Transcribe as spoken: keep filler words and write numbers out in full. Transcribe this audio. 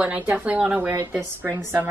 And I definitely want to wear it this spring, summer.